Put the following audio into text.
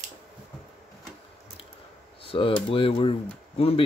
So I believe we're going to be